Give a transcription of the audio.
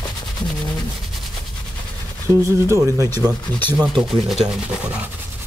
そうすると俺の一番得意なジャンルだから。